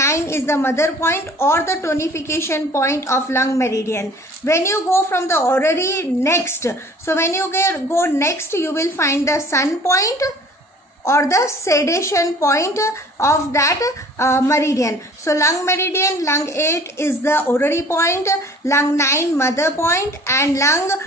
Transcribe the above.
9 is the mother point or the tonification point of lung meridian. When you go from the orrery next, so when you go next, you will find the sun point or the sedation point of that meridian. So lung meridian, lung 8 is the orrery point, lung 9 mother point, and lung